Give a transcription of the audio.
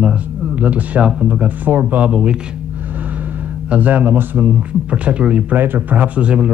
A little shop, and I got 4 bob a week. And then I must have been particularly bright, or perhaps I was able to